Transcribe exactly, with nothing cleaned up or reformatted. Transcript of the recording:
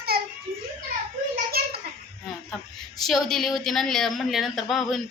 हां, थांब. शेव दिली होती म्हणल्या म्हणल्यानंतर भाऊ बहीण.